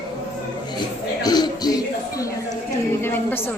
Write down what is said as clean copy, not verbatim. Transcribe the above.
TV नवीन बसवली.